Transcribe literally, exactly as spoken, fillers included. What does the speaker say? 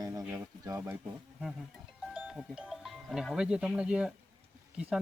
એનો વ્યવસ્થિત જવાબ આપ્યો. હમ હમ. ઓકે, અને હવે જે તમને જે કિસાન.